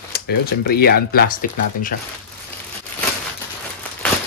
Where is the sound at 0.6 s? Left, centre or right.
Left.